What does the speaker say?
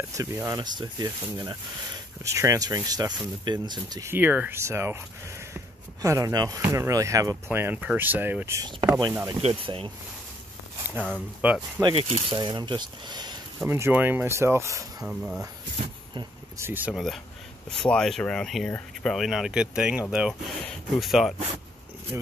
To be honest with you, if I was transferring stuff from the bins into here, so I don't know. I don't really have a plan per se, which is probably not a good thing. But like I keep saying, I'm enjoying myself. You can see some of the flies around here, which is probably not a good thing, although who thought it